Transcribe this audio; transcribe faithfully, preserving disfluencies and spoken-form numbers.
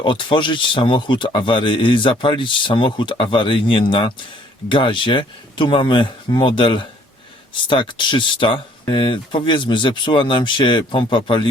Otworzyć samochód awary, zapalić samochód awaryjnie na gazie. Tu mamy model Stag trzysta. Y, Powiedzmy, zepsuła nam się pompa paliwa.